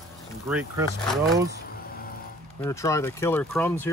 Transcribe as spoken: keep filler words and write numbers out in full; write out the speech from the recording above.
Some great crisp those. I'm gonna try the Killer Crumbs here.